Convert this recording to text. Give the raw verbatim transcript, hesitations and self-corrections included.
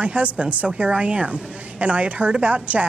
My husband, so here I am. And I had heard about Jack.